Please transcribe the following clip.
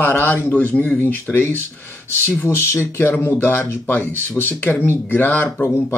Parar em 2023 se você quer mudar de país, se você quer migrar para algum país.